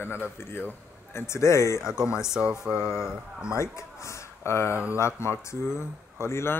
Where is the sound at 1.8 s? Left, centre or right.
Centre.